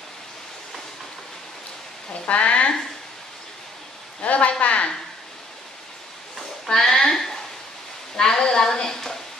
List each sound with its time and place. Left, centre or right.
2.2 s speech: left
4.2 s speech: left
6.6 s a woman's voice: centre